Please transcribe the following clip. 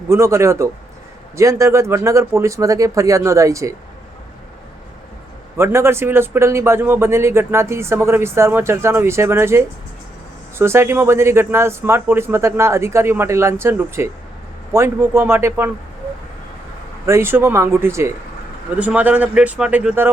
ગુનો કર્યો હતો, જે અંતર્ગત વડનગર પોલીસ મથકે ફરિયાદ નોંધાઈ છે. વડનગર સિવિલ હોસ્પિટલની બાજુમાં બનેલી ઘટનાથી સમગ્ર વિસ્તારમાં ચર્ચાનો વિષય બન્યો છે. સોસાયટીમાં બનેલી ઘટના સ્માર્ટ પોલીસ મથકના અધિકારીઓ માટે લાંછનરૂપ છે. પોઈન્ટ મૂકવા માટે પણ રહીશોમાં માંગ ઉઠી છે. વધુ સમાચાર અને અપડેટ્સ માટે જોતા રહો.